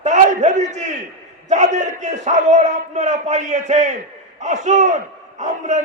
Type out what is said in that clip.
তাই ভেবেছি যাদেরকে সাগর আপনারা পাইয়েছেন, আসুন আমরা।